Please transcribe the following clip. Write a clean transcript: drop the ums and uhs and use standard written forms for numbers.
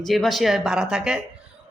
যে বাসায় ভাড়া থাকে।